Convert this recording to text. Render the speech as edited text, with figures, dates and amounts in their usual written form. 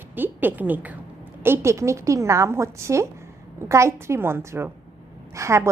একটি টেকনিক। এই টেকনিকটির নাম হচ্ছে গায়ত্রী মন্ত্র। হ্যাঁ।